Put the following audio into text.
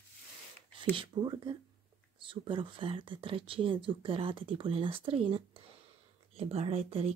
Fish burger, super offerte, treccine zuccherate tipo le nastrine, le barrette.